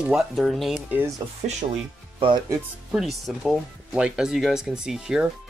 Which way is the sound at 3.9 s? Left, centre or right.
Centre.